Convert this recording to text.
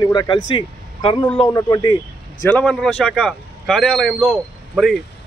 కూడా కలిసి కర్నూలులో ఉన్నటువంటి జలవనరుల శాఖ కార్యాలయంలో మరి